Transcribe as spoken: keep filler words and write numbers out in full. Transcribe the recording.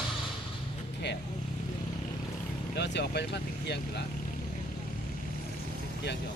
แคบ แล้วสิออกไปประมาณเที่ยงๆอยู่ละ เที่ยงๆสิออก.